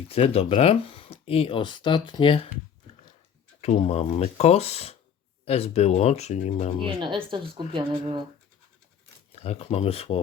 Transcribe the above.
Widzę, dobra. I ostatnie. Tu mamy kos. S było, czyli mamy. Nie no, S też zgubione było. Tak, mamy słowo.